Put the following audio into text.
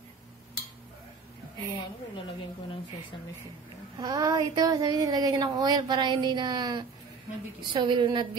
Yung ano, kung lalagyan ko ng sesame seed to. Ah, ito. Sabi nila, lagyan niya ng oil para hindi na Madikit. So will not be.